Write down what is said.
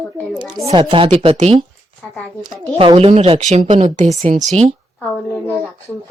శతాధిపతి పౌలును రక్షింపనుద్దేశించి.